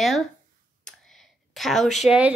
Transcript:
Cowshed.